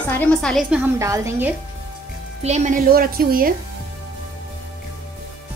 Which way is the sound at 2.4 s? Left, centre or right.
Right.